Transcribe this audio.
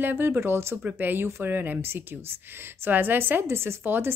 Level, but also prepare you for your MCQs. So as I said, this is for the